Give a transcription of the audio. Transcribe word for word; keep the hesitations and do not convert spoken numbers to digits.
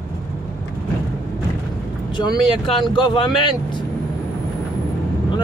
Jamaican government.